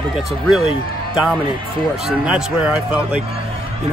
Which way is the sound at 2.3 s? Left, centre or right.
Centre.